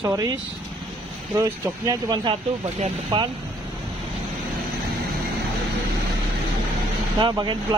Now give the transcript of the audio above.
Aksesoris. Terus joknya cuma satu bagian depan. Nah, bagian